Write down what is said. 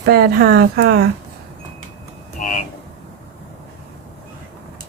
85ค่ะ อืม